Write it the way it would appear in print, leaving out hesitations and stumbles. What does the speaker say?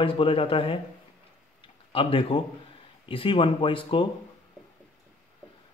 Voice बोला जाता है। अब देखो इसी वन वॉइस को।